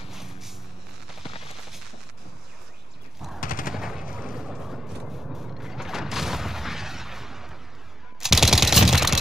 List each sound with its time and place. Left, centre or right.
0.1 s vehicle: centre
3.3 s machine gun: left
3.7 s machine gun: centre
4.1 s vehicle: centre
8.2 s typewriter: centre